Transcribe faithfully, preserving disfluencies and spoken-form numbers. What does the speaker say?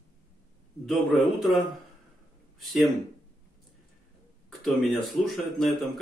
Доброе утро всем, кто меня слушает на этом